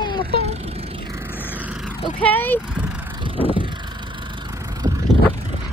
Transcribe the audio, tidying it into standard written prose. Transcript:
Okay?